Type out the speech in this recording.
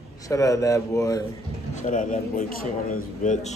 Shout out that boy. Shout out that boy Q on this bitch.